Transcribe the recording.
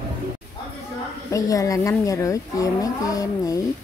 Bây giờ là 5 giờ rưỡi chiều, mấy chị em nghỉ.